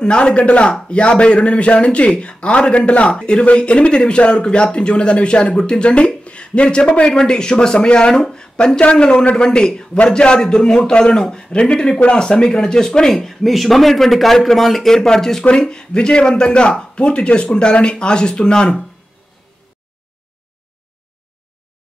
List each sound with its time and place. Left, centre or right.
0.0 s a man's voice: left
13.1 s a man's voice: centre; by 18.8 s left